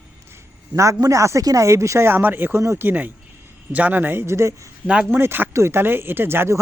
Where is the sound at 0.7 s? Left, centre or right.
Right.